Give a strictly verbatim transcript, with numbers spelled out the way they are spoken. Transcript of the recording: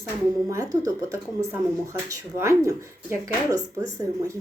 Самому методу, по такому самому харчуванню, яке розписує мої.